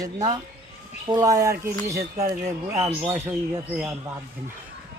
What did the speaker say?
না, পোলায় আর কি নিষেধ করে যে আর বয়স হয়ে গেছে, আর বাদ দিন।